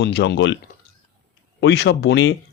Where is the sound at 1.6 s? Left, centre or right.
Left.